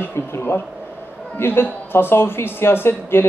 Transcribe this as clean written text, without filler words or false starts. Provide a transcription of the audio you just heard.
Kültürü var. Bir de tasavvufi siyaset.